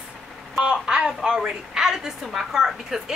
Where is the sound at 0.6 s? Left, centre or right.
Centre.